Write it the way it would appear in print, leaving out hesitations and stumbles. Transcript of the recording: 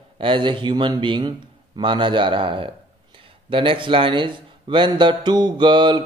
As a human being माना जा रहा है। The next line is when the two girl